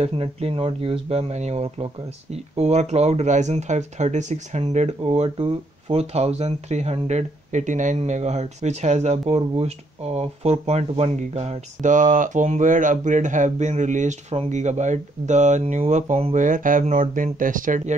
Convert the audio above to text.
Definitely not used by many overclockers. Overclocked Ryzen 5 3600 over to 4389 MHz, which has a core boost of 4.1 GHz. The firmware upgrade have been released from Gigabyte. The newer firmware have not been tested yet.